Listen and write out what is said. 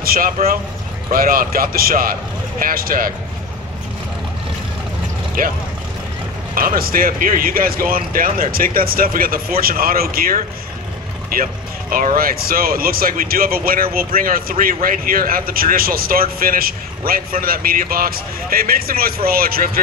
The shot, bro? Right on. Got the shot. Hashtag. Yeah. I'm going to stay up here. You guys go on down there. Take that stuff. We got the Fortune Auto gear. Yep. All right. So it looks like we do have a winner. We'll bring our three right here at the traditional start finish, right in front of that media box. Hey, make some noise for all our drifters.